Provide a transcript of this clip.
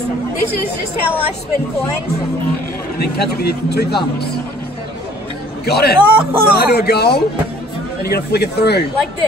This is just how I spin coins. And then catch it with your two thumbs. Got it! Oh! When I do a goal, and you're going to flick it through. Like this.